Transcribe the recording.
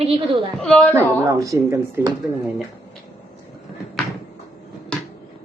มื่อกี้ก็ดูแล้ว เลยเหรอ ไหนเรามาลองชิมกันซิเป็นยังไงเนี่ย